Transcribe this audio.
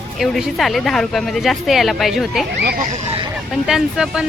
एवढीशी चाले 10 रुपयामध्ये, जास्त यायला पाहिजे होते, पण त्यांचं पण.